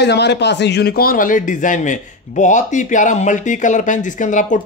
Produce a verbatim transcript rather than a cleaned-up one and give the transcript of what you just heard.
हमारे पास है यूनिकॉर्न वाले डिजाइन में बहुत ही प्यारा multi colour pen, जिसके अंदर आपको।